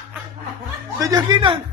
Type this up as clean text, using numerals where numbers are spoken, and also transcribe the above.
Tunjukin dong.